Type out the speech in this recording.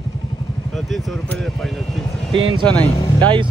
300 रुपये फाइनल। 300 नहीं, 250।